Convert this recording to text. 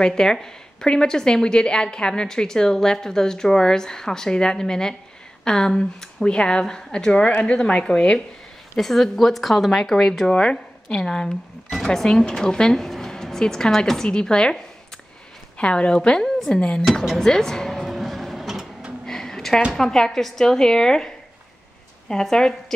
Right there. Pretty much the same. We did add cabinetry to the left of those drawers. I'll show you that in a minute. We have a drawer under the microwave. This is what's called a microwave drawer, and I'm pressing open. See, it's kind of like a CD player. How it opens and then closes. Trash compactor still here. That's our